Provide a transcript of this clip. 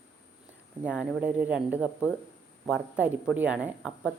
ഞാനിവിടെ ഒരു 2 കപ്പ് വറുത്ത അരിപ്പൊടിയാണ്.